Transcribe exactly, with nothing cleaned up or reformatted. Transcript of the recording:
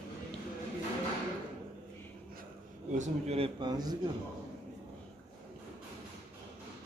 O'zim ko'ryapman, sizni ko'rib.